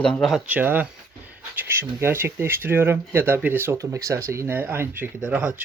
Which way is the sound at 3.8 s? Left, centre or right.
Right.